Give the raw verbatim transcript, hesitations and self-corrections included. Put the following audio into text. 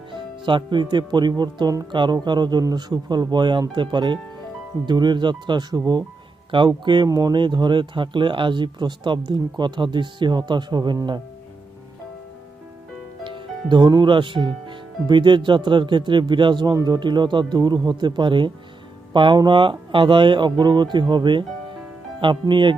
চাকরিতে পরিবর্তন কারো কারো জন্য সুফল বয়ে আনতে পারে। দূরের যাত্রা শুভ। কাউকে মনে ধরে থাকলে আজই প্রস্তাব দিন, কথা দিচ্ছি হতাশ হবেন না। ধনু রাশি, বিদেশ যাত্রার ক্ষেত্রে বিরাজমান জটিলতা দূর হতে পারে। পাওনা আদায়ে অগ্রগতি হবে। আপনি।